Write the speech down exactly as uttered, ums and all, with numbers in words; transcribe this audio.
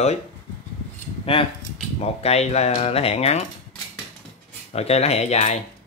Rưỡi ha, một cây lá, lá hẹ ngắn, rồi cây lá hẹ dài.